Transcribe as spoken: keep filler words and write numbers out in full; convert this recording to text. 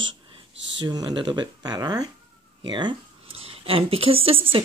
Zoom a little bit better here. And because this is a